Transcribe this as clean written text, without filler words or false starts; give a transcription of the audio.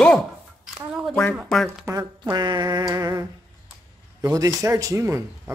Ah, não, rodei demais. Eu rodei certinho, mano.